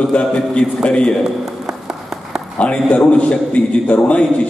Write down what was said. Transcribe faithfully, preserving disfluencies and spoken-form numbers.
सुद्धा तितकीच खरी आहे. आणि तरुण शक्ती, जी तरुणाईची.